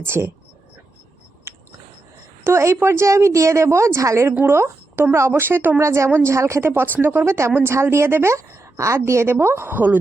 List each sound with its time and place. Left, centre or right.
0.0 s speech: right
2.4 s a woman's voice: right
4.4 s speech: right
5.1 s a woman's voice: right
5.4 s speech: right
5.8 s a woman's voice: right
7.3 s a woman's voice: right
8.8 s a woman's voice: right
9.7 s speech: right